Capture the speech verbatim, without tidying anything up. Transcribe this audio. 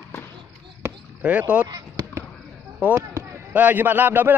Thế tốt. Tốt. Đây, nhìn bạn Nam đấm.